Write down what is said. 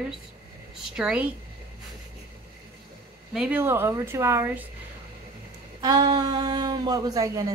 Straight. Maybe a little over 2 hours. What was I gonna